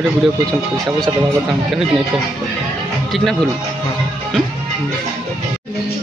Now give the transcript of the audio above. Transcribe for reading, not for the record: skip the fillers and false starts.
Video କରୁଛନ୍, ପଇସା ପଇସା ଦେବା କଥା ଆମକେ, କି ନାଇଁ କହ? ଠିକ୍ ନା ଭୁଲ?